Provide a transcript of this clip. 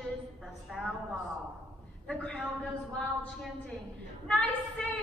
The foul ball. The crowd goes wild chanting, "Nice save!